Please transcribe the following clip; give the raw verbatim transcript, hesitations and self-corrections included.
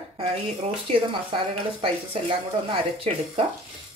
ഈ റോസ്റ്റ് ചെയ്ത മസാലകൾ, സ്പൈസസ് എല്ലാം കൂടെ ഒന്ന് അരച്ചെടുക്കുക.